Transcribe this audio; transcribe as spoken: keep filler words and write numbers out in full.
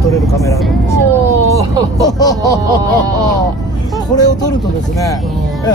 撮れるカメラあるんですよ。これを撮るとですね、